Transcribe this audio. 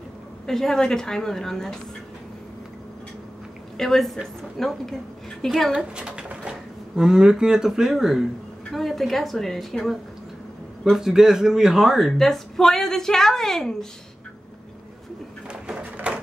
I should have like a time limit on this. It was this one. No, okay. You can't look. I'm looking at the flavor. No, you have to guess what it is. You can't look. We have to guess. It's gonna be hard. That's the point of the challenge.